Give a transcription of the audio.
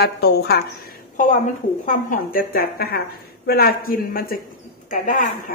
โตค่ะ เพราะว่ามันถูกความร้อนจัดๆ นะคะ เวลากินมันจะกระด้างค่ะ